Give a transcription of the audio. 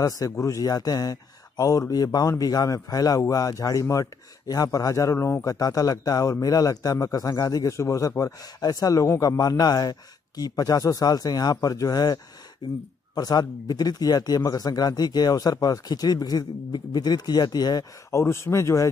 से गुरुजी आते हैं और ये 52 बीघा में फैला हुआ झाड़ी मठ, यहाँ पर हजारों लोगों का तांता लगता है और मेला लगता है मकर संक्रांति के शुभ अवसर पर। ऐसा लोगों का मानना है कि पचासों साल से यहाँ पर जो है प्रसाद वितरित की जाती है। मकर संक्रांति के अवसर पर खिचड़ी वितरित की जाती है और उसमें जो है।